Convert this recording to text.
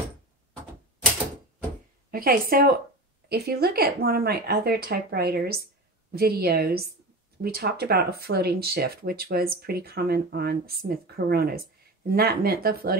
Okay, so if you look at one of my other typewriters videos, we talked about a floating shift, which was pretty common on Smith Coronas. And that meant the floating